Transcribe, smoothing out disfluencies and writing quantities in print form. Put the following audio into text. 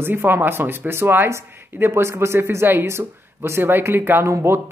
Informações pessoais, e depois que você fizer isso, você vai clicar num botão.